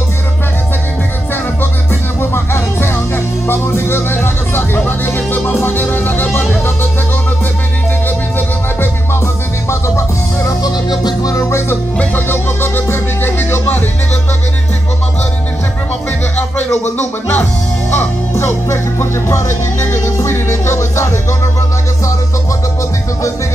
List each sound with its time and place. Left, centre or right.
2.3 s music: left
8.4 s music: left
9.7 s music: left
17.9 s music: left